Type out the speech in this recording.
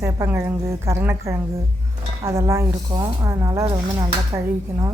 சேப்பங்கிழங்கு, கருணக்கிழங்கு அதெல்லாம் இருக்கும். அதனால் அதை வந்து நல்லா கழுவிக்கணும்.